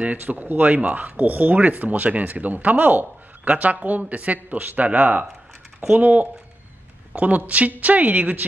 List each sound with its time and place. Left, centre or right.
0.0 s speech: right